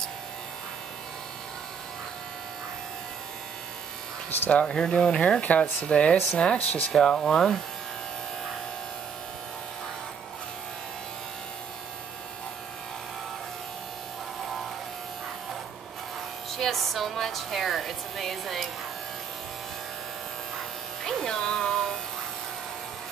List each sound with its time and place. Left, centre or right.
4.5 s speech: left
5.4 s speech: left
6.9 s speech: centre
16.5 s speech: centre
21.0 s music: centre